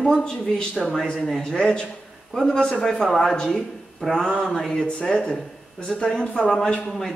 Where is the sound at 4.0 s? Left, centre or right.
Centre.